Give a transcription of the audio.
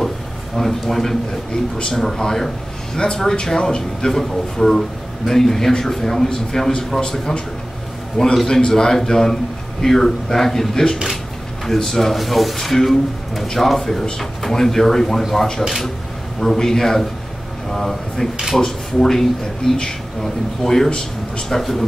Unemployment at 8% or higher. And that's very challenging and difficult for many New Hampshire families and families across the country. One of the things that I've done here back in district is I've held two job fairs, one in Derry, one in Rochester, where we had, I think, close to 40 at each employers and prospective